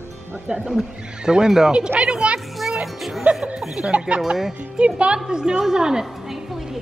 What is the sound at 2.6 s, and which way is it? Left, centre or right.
Music, centre.